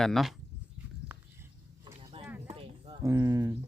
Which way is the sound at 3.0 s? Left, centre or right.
Centre.